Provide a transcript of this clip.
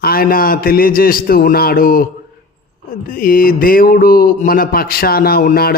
ఆయన తెలియజేస్తూ ఉన్నాడు, ఈ దేవుడు మన పక్షాన ఉన్నాడు.